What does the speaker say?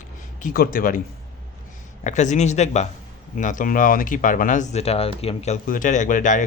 কি করতে পারি? একটা জিনিস দেখবা না, তোমরা অনেকেই পারবা না, যেটা আর কি আমি ক্যালকুলেটার একবারে ডাইরেক্ট।